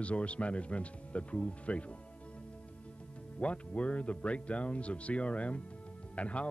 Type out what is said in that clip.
Resource management that proved fatal. What were the breakdowns of CRM, and how